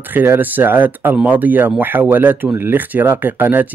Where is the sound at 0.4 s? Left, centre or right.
Right.